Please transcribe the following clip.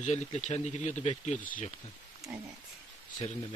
Özellikle kendi giriyordu, bekliyordu sıcaktan. Evet. Serinlemek.